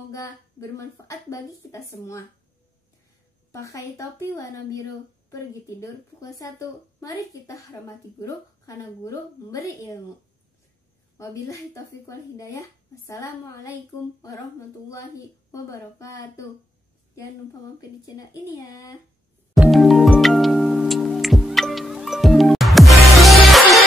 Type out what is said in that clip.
Semoga bermanfaat bagi kita semua. Pakai topi warna biru, pergi tidur pukul 1. Mari kita hormati guru karena guru memberi ilmu. Wabillahi taufiq wal hidayah. Wassalamualaikum warahmatullahi wabarakatuh. Jangan lupa mampir di channel ini ya.